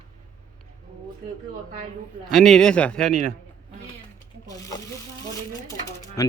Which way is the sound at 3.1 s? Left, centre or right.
Right.